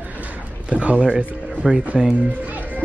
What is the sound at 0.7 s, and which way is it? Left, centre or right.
Speech, right.